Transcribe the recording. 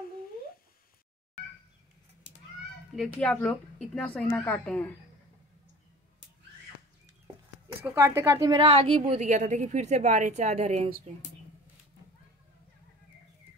देखिए आप लोग इतना सोइना काटे हैं। इसको काटते काटते मेरा आग ही बुझ गया था। देखिए फिर से बारह चाय धरे हैं उस पर।